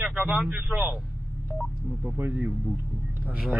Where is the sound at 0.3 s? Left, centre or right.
Right.